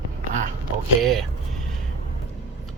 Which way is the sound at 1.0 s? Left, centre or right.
Centre.